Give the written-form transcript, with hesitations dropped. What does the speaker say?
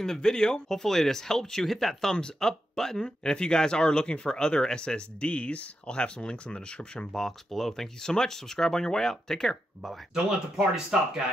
In the video, hopefully it has helped you. Hit that thumbs up button. And if you guys are looking for other SSDs, I'll have some links in the description box below. Thank you so much. Subscribe on your way out. Take care. Bye-bye. Don't let the party stop, guys.